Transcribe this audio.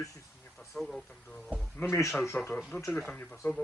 Licznik nie pasował tam do... No mniejsza już o to, do czegoś tam nie pasował.